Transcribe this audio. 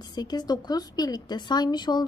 8, 9 birlikte saymış olduk.